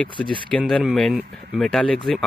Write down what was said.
जिसके अंदर मेटालेक्सिम।